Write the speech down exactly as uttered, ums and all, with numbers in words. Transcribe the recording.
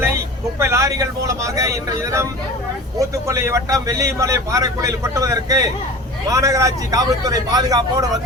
குப்பை லாரிகள் மூலமாக இன்றைய தினம் ஊத்துக்குளி வட்டம் வெள்ளிமலை பாறைக்குழியில் கொட்டுவதற்கு மாநகராட்சி காவல்துறை பாதுகாப்போடு வந்து.